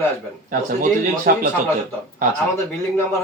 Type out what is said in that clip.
আসবেন। আচ্ছা, মতিঝিল শাপলা চত্বর। আচ্ছা। আমাদের বিল্ডিং নাম্বার।